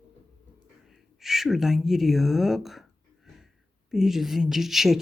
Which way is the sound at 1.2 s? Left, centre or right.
Centre.